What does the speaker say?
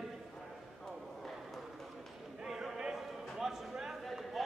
Hey, okay. Watch the ref.